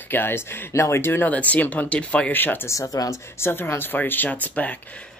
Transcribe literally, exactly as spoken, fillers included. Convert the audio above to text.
Guys. Now, I do know that C M Punk did fire shots at Seth Rollins. Seth Rollins fired shots back.